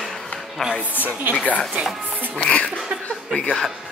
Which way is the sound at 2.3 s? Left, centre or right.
Left.